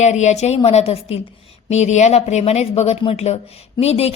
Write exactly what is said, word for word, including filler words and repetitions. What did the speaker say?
रियाच्याही मनात असतील. मी रियाला प्रेमानेच बघत म्हटलं, मी देखील.